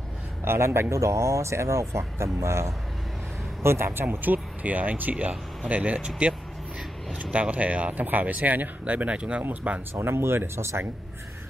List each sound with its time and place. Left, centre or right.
0.5 s speech: right
3.6 s speech: right
9.9 s speech: right